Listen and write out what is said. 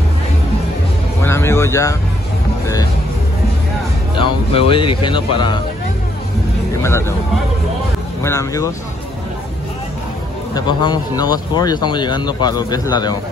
Bueno amigos, ya me voy dirigiendo para irme a la León. Bueno amigos, ya pasamos Innova Sport, ya estamos llegando para lo que es la León.